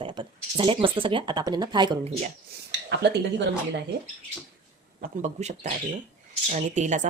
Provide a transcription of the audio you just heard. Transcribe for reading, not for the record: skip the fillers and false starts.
आपण झाल्यात मस्त सगळ्या. आता आपण यांना फ्राय करून घेऊया. आपलं तेलही गरम झालेलं आहे, आपण बघू शकता आहे. आणि तेलाचा.